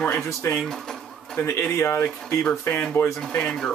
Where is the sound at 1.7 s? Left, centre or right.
Left.